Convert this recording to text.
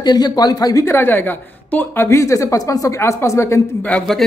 के लिए क्वालिफाई भी करा जाएगा। तो अभी जैसे 5500 के आसपास वैकेंसी।